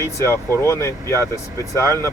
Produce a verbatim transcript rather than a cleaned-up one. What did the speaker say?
Поліція охорони, п'яте спеціальна.